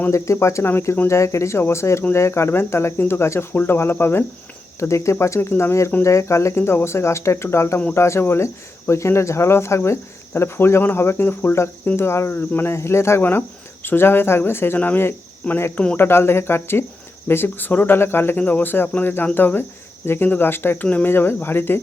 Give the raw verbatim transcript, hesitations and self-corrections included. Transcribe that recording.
দেখতেই পাচ্ছেন আমি কীরকম জায়গায় কেটেছি, অবশ্যই এরকম জায়গায় কাটবেন, তাহলে কিন্তু গাছের ফুলটা ভালো পাবেন। তো দেখতে পাচ্ছেন কিন্তু আমি এরকম জায়গায় কাটলে কিন্তু অবশ্যই গাছটা একটু ডালটা মোটা আছে বলে ওইখানটা ঝাড়ালো থাকবে, তাহলে ফুল যখন হবে কিন্তু ফুলটা কিন্তু আর মানে হেলে থাকবে না, সোজা হয়ে থাকবে। সেই জন্য আমি মানে একটু মোটা ডাল দেখে কাটছি, বেশি সরু ডালে কাটলে কিন্তু অবশ্যই আপনাদের জানতে হবে যে কিন্তু গাছটা একটু নেমে যাবে ভারীতে।